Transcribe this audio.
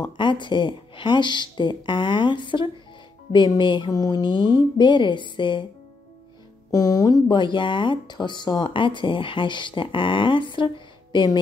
ساعت 8 عصر به مهمونی برسه. اون باید تا ساعت 8 عصر به.